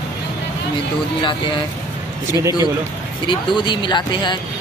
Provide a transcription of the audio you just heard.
इसमें दूध मिलाते हैं। इसमें देख के बोलो। सिर्फ दूध ही मिलाते हैं।